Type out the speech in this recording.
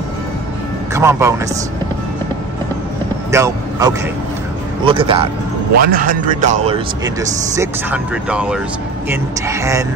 Come on, bonus. No, okay. Look at that. $100 into $600 in 10